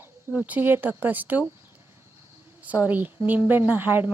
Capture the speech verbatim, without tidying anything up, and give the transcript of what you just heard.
ರುಚಿಗೆ ತಕ್ಕಷ್ಟು, ಸಾರಿ, ನಿಂಬೆಹಣ್ಣು ಆ್ಯಡ್.